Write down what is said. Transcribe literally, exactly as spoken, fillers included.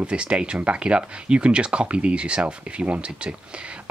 Of this data and back it up. You can just copy these yourself if you wanted to.